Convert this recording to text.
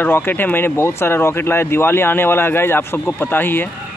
Rocket है, मैंने बहुत सारा रॉकेट लाया। दिवाली आने वाला है गाइज, आप सबको पता ही है।